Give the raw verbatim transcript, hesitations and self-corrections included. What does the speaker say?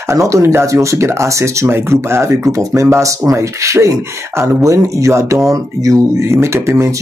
And not only that, you also get access to my group. I have a group of members whom I train, and when you are done, you, you make your payment.